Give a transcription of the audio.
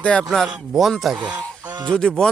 আপনার বন থাকে, যদি বন।